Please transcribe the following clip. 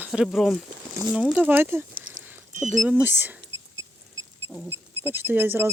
Ребром. Ну, давайте подивимось. О, бачите, я зразу.